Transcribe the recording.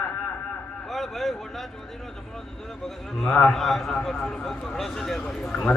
પણ ભાઈ, હોના ચોધીનો જમણો જતો રહ્યો, બગસરાનો આવ્યો છે, પરસુરો બહુ કગળો છે લે.